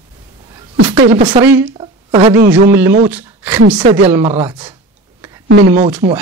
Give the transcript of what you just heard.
الفقيه البصري غادي نجو من الموت 5 ديال المرات، من موت.